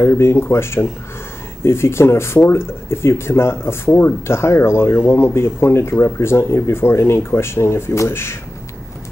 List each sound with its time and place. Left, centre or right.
0.0 s speech: left